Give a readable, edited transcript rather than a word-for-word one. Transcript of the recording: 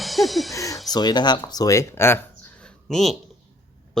สวยนะครับ สวย อ่ะ นี่